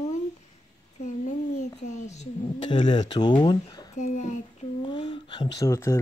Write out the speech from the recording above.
28. 30. 30. 35.